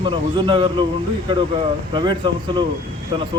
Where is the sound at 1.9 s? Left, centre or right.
Centre.